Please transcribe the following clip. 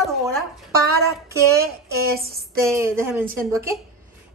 Para que déjenme enciendo aquí.